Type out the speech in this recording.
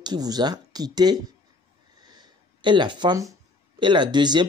Qui vous a quitté. Et la femme, et la deuxième.